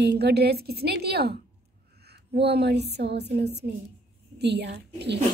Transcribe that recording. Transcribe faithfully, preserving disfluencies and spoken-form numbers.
महंगा ड्रेस किसने दिया? वो हमारी सास ने उसने दिया। ठीक।